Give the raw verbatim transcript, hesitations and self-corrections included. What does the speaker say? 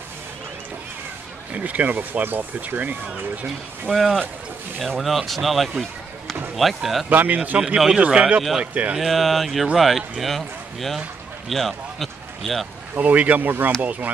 Andrew's kind of a fly ball pitcher anyhow, though, isn't he? Well, yeah, we're not. It's not like we like that. But I mean, some people Yeah, no, you're right. just end up yeah, like that. Yeah, you're right. Yeah, yeah, yeah, yeah. Although he got more ground balls when I.